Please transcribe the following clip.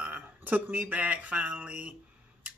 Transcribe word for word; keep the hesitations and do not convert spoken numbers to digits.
Uh, took me back finally.